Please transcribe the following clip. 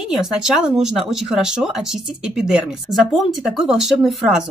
Сначала нужно очень хорошо очистить эпидермис. Запомните такую волшебную фразу.